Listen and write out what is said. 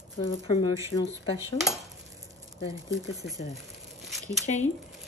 Little promotional special. But I think this is a keychain.